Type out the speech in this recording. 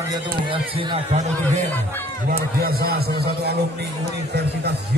Yaitu FC Nagano Tugen. Luar biasa, salah satu alumni Universitas.